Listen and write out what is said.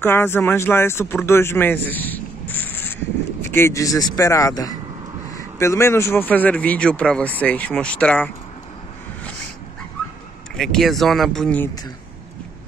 Casa, mas lá é só por 2 meses. Fiquei desesperada. Pelo menos vou fazer vídeo para vocês, mostrar. Aqui é zona bonita.